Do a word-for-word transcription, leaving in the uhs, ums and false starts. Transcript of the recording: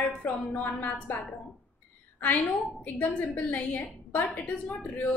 From non-maths background. I know एकदम simple नहीं है, but it is not real.